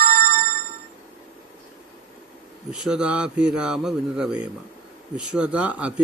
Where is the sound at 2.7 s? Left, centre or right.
Centre.